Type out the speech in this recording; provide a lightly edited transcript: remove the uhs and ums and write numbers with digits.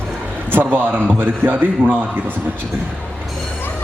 സർവാരംഭ പരിത്യാഗി ഗുണാതീത സമുച്യത്തെ.